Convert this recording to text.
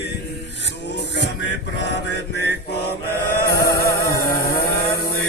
Духами праведних померлих.